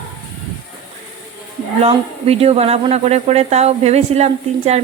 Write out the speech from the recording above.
Long video বানাবো না করে করে তাও ভেবেছিলাম 3-4।